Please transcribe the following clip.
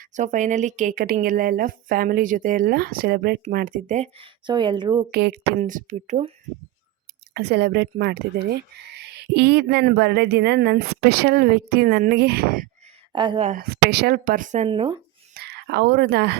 So finally cake cutting ಎಲ್ಲ family ಜೊತೆ ಎಲ್ಲ ಸೆಲೆಬ್ರೇಟ್ ಮಾಡ್ತಿದ್ದೆ. ಸೊ ಎಲ್ಲರೂ ಕೇಕ್ ತಿನ್ನಿಸ್ಬಿಟ್ಟು ಸೆಲೆಬ್ರೇಟ್ ಮಾಡ್ತಿದ್ದೀನಿ. ಈ ನನ್ನ ಬರ್ಡೇ ದಿನ ನನ್ನ ಸ್ಪೆಷಲ್ ವ್ಯಕ್ತಿ, ನನಗೆ ಸ್ಪೆಷಲ್ ಪರ್ಸನ್ನು ಅವರು.